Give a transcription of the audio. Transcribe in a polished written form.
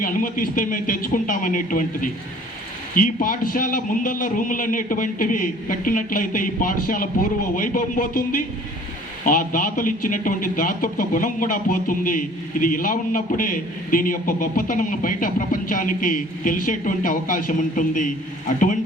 అనుమతిస్తే మేము తెచ్చుకుంటామనేటువంటిది. ఈ పాఠశాల ముందల్ల రూములు అనేటువంటివి కట్టినట్లయితే ఈ పాఠశాల పూర్వ వైభవం పోతుంది, ఆ దాతలు ఇచ్చినటువంటి దాతృత్వ గుణం కూడా పోతుంది. ఇది ఇలా ఉన్నప్పుడే దీని యొక్క గొప్పతనం బయట ప్రపంచానికి తెలిసేటువంటి అవకాశం ఉంటుంది. అటువంటి.